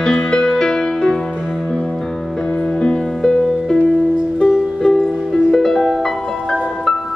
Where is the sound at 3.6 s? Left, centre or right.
Centre.